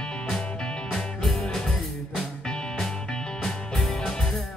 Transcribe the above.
崩れていた。